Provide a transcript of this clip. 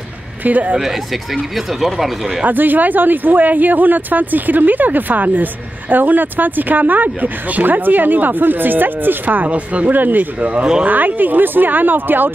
Öyle 80 gidiyorsa zor varırız oraya. Also ich weiß auch nicht, wo er hier 120 Kilometer gefahren ist. 120 km/h. Du kannst hier ja nicht mal 50, 60 fahren, oder nicht? Eigentlich müssen wir einmal auf die Auto.